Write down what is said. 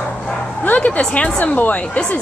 Look at this handsome boy. This is